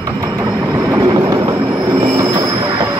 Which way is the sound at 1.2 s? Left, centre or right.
Right.